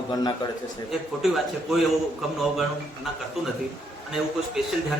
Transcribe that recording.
અવગણના કરે છે સાહેબ. એ ખોટી વાત છે. કોઈ એવું હુકમનું અવગણના કરતું નથી અને એવું કોઈ સ્પેશિયલ ધ્યાન.